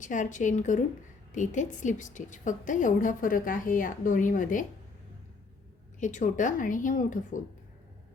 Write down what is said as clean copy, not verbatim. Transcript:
4 chain करून तिथेच slip stitch. फक्त एवढा फरक आहे या दोन्हीमध्ये, हे छोटं आणि हे मोठं फूल.